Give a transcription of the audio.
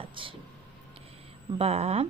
বা।